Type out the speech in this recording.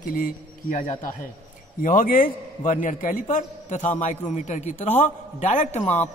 के लिए किया जाता है। यह gauge vernier caliper तथा माइक्रोमीटर की तरह डायरेक्ट माप।